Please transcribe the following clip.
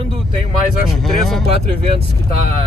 Tenho mais, acho que 3 ou 4 eventos que tá.